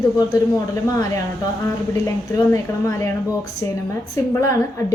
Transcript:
ഇതുപോലത്തെ ഒരു മോഡൽ മാലയാണ് കേട്ടോ. 6 പിടി ലെങ്ത്തിൽ വന്നേക്കണ മാലയാണ്. ബോക്സ് ചെയിനുമേ സിമ്പിളാണ്.